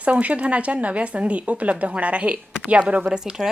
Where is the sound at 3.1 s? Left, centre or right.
Centre.